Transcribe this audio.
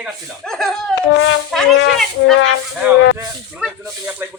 কাটছিলাম। হ্যাঁ, ওই যে লোনের জন্য তুমি অ্যাপ্লাই।